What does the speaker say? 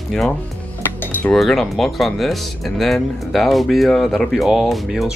You know? So we're gonna monk on this, and then that'll be all the meals.